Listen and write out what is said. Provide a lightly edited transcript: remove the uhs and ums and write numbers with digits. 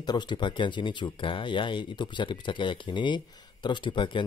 Terus di bagian sini juga ya, itu bisa dipijat kayak gini. Terus di bagian